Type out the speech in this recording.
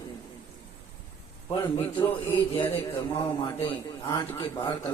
પણ મિત્રો, એ જ્યારે કમાવા માટે 8 કે 12 કલાક.